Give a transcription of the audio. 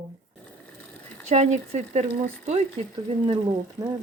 Чайник цей термостойкий, то він не лопне.